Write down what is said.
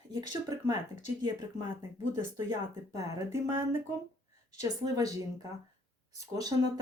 Якщо прикметник чи дієприкметник буде стояти перед іменником, щаслива жінка, скошена.